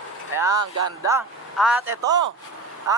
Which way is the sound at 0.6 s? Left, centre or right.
Right.